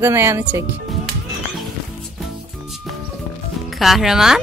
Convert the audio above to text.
Ayağını çek. Kahraman.